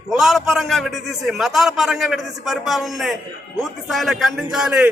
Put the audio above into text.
కులాల పరంగా విడదీసి, మతాల పరంగా విడదీసి పరిపాలనని పూర్తి స్థాయిలో ఖండించాలి.